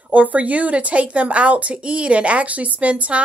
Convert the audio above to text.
Or for you to take them out to eat and actually spend time.